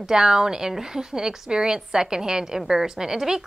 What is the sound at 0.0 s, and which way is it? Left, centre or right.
A woman's voice, centre.